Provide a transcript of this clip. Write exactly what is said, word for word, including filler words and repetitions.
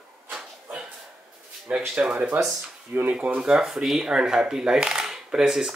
Next है हमारे पास unicorn का free and happy life press.